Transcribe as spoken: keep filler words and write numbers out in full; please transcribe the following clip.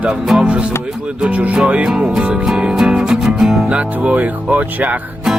Давно вже звикли до чужої музики на твоїх очах.